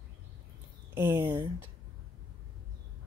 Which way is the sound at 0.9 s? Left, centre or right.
Centre.